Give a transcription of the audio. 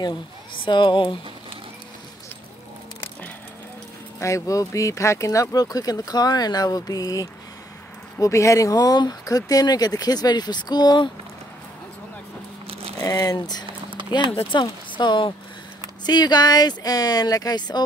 So I will be packing up real quick in the car, and we'll be heading home, cook dinner, get the kids ready for school. And yeah, that's all. So see you guys. And like I said, oh,